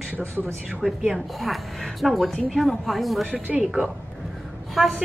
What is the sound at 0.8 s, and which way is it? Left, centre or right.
Speech, centre.